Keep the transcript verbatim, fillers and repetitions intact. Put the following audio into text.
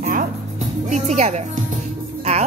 Out. Feet together. Out.